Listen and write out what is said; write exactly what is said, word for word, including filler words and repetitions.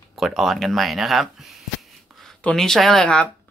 กด on กันใหม่นะครับ ตัวนี้ใช้อะไรครับ